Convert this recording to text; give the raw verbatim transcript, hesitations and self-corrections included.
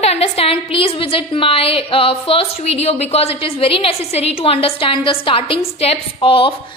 Understand, please visit my uh, first video because it is very necessary to understand the starting steps of.